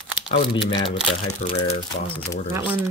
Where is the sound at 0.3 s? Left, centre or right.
Centre.